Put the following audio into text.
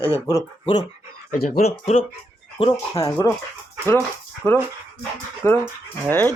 এই যে ঘুরো ঘুরো, এই যে ঘুরো ঘুরো ঘুরো, হ্যাঁ ঘুরো ঘুরো ঘুরো ঘুরো, এই।